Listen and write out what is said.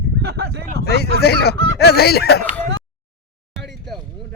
જઈ લો, એ જઈ લો.